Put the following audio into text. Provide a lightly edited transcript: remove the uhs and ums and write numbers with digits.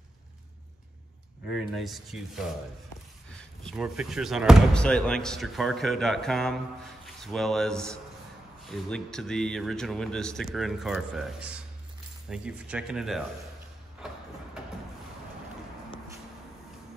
Very nice Q5. There's more pictures on our website, lancastercarco.com, as well as a link to the original window sticker and Carfax. Thank you for checking it out.